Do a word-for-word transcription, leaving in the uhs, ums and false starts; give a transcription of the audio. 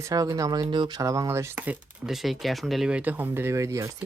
এছাড়াও কিন্তু আমরা কিন্তু সারা বাংলাদেশ দেশে ক্যাশ অন ডেলিভারিতে হোম ডেলিভারি দিয়ে আসছি।